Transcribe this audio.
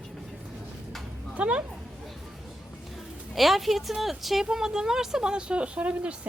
Tamam. Eğer fiyatını şey yapamadığın varsa bana sorabilirsin.